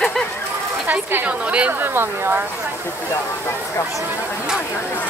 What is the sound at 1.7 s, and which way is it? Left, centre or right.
Speech, right.